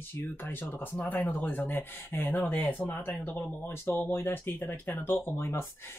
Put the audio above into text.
誘拐症とか、そのあたりのところですよね。なので、そのあたりのところもう一度思い出していただきたいなと思います。